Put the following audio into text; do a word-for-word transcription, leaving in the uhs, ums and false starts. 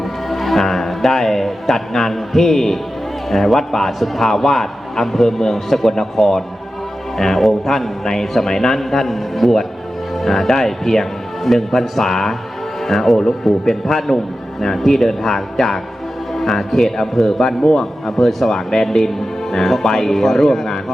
อ่าได้จัดงานที่ เอ่อวัดป่าสุทธาวาสอำเภอเมืองสกลนคร อาองค์ท่านในสมัยนั้นท่านบวช อ่าได้เพียงหนึ่งพรรษา อ่าโอ้หลวงปู่เป็นพระหนุ่มนะที่เดินทางจาก อ่าเขตอำเภอบ้านม่วงอำเภอสว่างแดนดินนะไปร่วมงาน